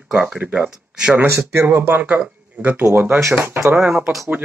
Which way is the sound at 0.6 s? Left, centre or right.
Centre.